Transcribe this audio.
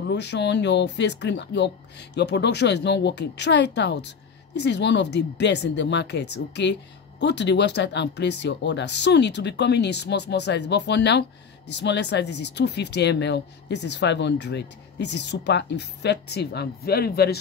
Lotion, your face cream, your production is not working. Try it out. This is one of the best in the market, okay? Go to the website and place your order. Soon it will be coming in small, small sizes, but for now, the smallest size is 250 ml. This is 500. This is super effective and very, very